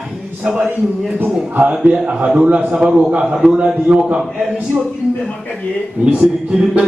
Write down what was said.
Sabari ɲɛ togo. Ha be a hadola sabaro ka hadola diɲɔ kan. Misiro kilin bɛ Maka je. Misiri kelen bɛ.